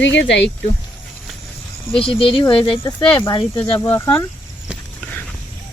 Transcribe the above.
দিকে যাই একটু, বেশি দেরি হয়ে যাইতেছে, বাড়িতে যাব এখন।